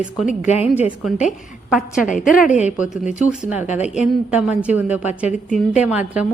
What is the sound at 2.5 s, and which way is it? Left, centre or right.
Speech, left.